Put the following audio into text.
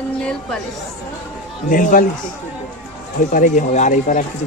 Nail polish. Nail polish ওই পারে গিয়ে হবে, আর এই পারে আর কিছু।